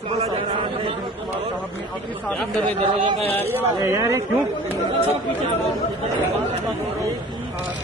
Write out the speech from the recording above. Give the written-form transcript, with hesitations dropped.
क्या कर रहे दरवाजा का यार? यार ये क्यों?